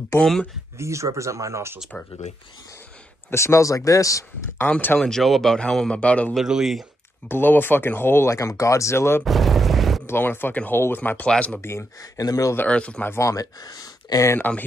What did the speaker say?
Boom. These represent my nostrils perfectly. The smells like this. I'm telling Joe about how I'm about to literally blow a fucking hole like I'm Godzilla, blowing a fucking hole with my plasma beam in the middle of the earth with my vomit. And I'm